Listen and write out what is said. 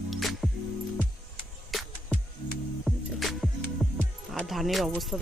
আর ধানের অবস্থা।